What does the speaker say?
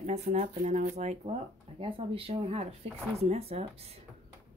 Messing up, and then I was like, well, I guess I'll be showing how to fix these mess ups.